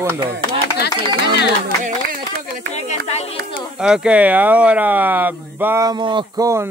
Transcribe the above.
Segundos. Ok, ahora vamos con.